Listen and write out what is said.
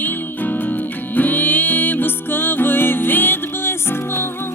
Бусковий відблиск мого.